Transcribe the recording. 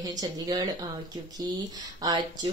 हैं चंडीगढ़, क्योंकि आज।